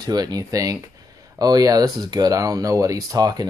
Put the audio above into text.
To it and you think, oh yeah, this is good. I don't know what he's talking